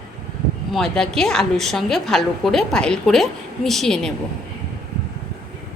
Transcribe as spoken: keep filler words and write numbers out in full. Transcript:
ময়দাকে আলুর সঙ্গে ভালো করে পাইল করে মিশিয়ে নেব।